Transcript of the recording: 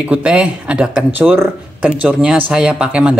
Berikutnya ada kencur, kencurnya saya pakai.